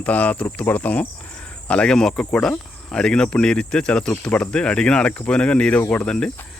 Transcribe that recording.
తృప్తి పడతామో అలాగే మొక్క కూడా అడిగినప్పుడు నీరు ఇస్తే చాలా తృప్తి పడుతుంది. అడిగినా అడగకపోయినా కానీ నీరు ఇవ్వకూడదండి.